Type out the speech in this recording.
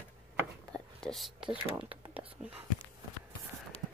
Put this one on top of this one.